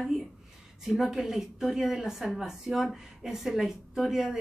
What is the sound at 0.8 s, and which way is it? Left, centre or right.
A woman's voice, centre.